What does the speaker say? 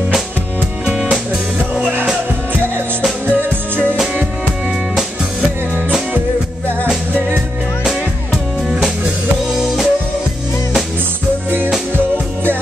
And you know I will catch my next train back to where I live. And no more stuck in low down.